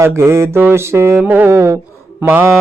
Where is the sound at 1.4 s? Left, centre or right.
Right.